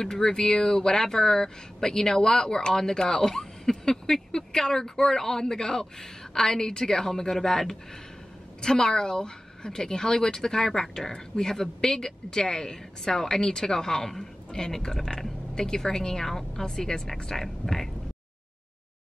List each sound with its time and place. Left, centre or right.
0.0 s a woman's voice: centre